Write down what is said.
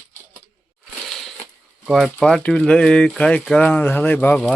काय पाठवलंय काय कळना झालंय बाबा.